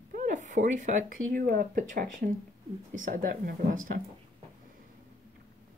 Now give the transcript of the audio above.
About a 45. Could you put traction beside that? Remember last time?